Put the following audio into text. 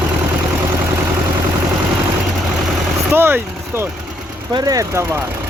Стой, стой! Вперед давай!